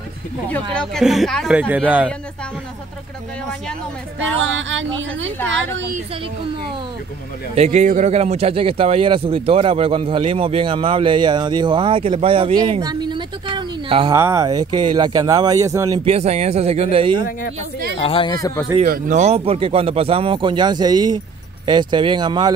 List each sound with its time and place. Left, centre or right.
0.7 s speech: centre
4.4 s speech: right
7.5 s speech: right
16.0 s speech: right
17.9 s speech: left
18.9 s speech: right